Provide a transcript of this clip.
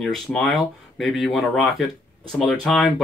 Your smile. Maybe you want to rock it some other time, but